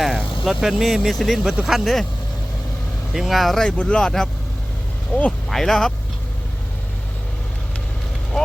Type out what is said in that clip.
รถเพิ่นมีมิชลินเบิดทุกคันเด้ ทีมงานไร่บุญรอดนะครับ โอ้ไปแล้วครับ